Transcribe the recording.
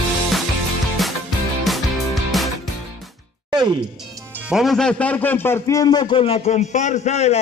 Hoy vamos a estar compartiendo con la comparsa de la